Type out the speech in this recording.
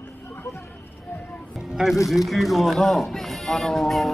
台風19号の、